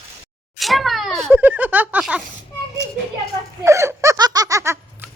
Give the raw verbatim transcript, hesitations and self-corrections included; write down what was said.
Video করছে।